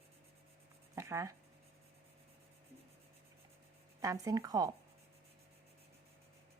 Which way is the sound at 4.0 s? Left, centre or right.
Centre.